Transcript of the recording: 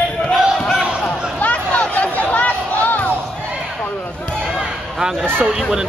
Last ball, Justin, last ball. I'm gonna so eat one in.